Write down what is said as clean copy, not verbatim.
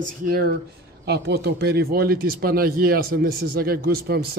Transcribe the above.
Here από το περιβόλι της Παναγίας, and this is like a goosebumps.